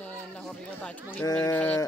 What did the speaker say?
انه الرياضات مهمة للحياة.